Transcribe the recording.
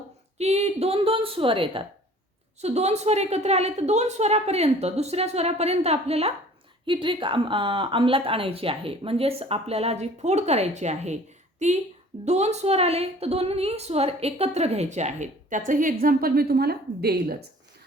की दोन दोन स्वर येतात. सो दोन स्वर एकत्र आले तर दोन स्वरापर्यंत, दुसऱ्या स्वरापर्यंत आपल्याला ही ट्रिक अंमलात आणायची आहे. म्हणजेच आपल्याला जी फोड करायची आहे ती दोन स्वर आले तर दोन्ही स्वर एकत्र घ्यायचे आहेत. त्याचंही एक्झाम्पल मी तुम्हाला देईलच.